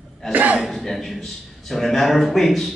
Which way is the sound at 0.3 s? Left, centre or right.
Right.